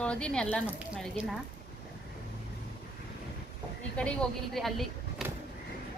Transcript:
ತೊಳ್ದೀನಿ ಎಲ್ಲಾನು ಮೆಳಗಿನ. ಈ ಕಡೆಗೆ ಹೋಗಿಲ್ರಿ ಅಲ್ಲಿ.